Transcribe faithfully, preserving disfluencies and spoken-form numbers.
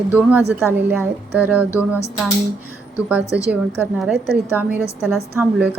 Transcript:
दोन वाजत आलेले आहेत, तर दोन वाजता आम्ही दुपारचं जेवण करणार आहे. तर इथं आम्ही रस्त्यालाच थांबलो आहे.